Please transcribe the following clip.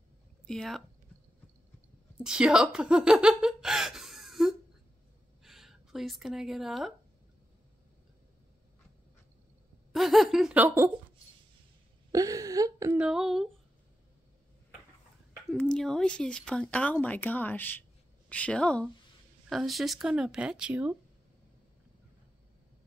Yep. Yep. Please, can I get up? No. No. No, she's punk. Oh my gosh. Chill. I was just gonna pet you.